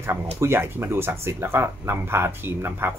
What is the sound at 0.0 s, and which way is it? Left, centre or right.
Speech, right.